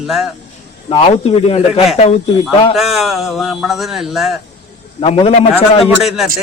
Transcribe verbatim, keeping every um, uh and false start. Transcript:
நான் அவுத்து விட வேண்டிய கட்டை அவுத்து விட்டா மனதுன்னு இல்ல. நான் முதலமைச்சராக முடிந்த.